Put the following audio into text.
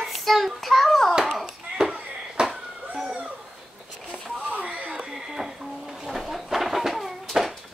Some towels.